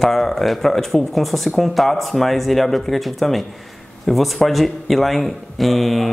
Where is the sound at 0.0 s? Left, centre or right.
Centre.